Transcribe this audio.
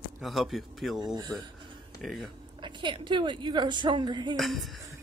I'll help you peel a little bit. There you go. I can't do it. You got stronger hands.